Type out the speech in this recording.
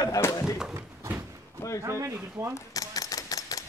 That way. How many? Just one?